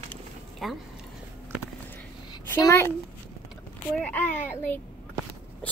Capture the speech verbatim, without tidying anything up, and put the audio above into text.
Yeah. She might. We're at like.